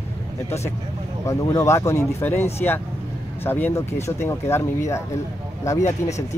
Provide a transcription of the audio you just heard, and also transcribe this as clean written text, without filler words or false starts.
Entonces, cuando uno va con indiferencia, sabiendo que yo tengo que dar mi vida, la vida tiene sentido.